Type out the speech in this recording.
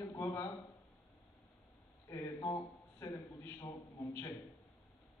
Глава е едно 7-годишно момче.